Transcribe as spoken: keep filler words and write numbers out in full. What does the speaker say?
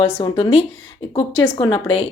ఉంటుంది. కుక్ చేసుకున్నప్పుడే.